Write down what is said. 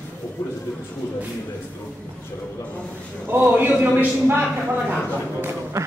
Oppure se detto scusa, il mio destro, Oh, io vi ho messo in barca con la gamba.